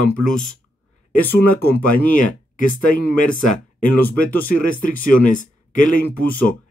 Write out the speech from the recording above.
OnePlus es una compañía que está inmersa en los vetos y restricciones que le impuso.